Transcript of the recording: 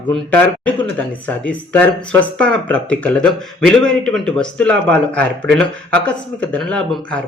ఉంటారు. అనుకున్న దాన్ని సాధిస్తారు. స్వస్థాన ప్రాప్తి కలదు. విలువైనటువంటి వస్తులాభాలు ఏర్పడను. ఆకస్మిక ధనలాభం.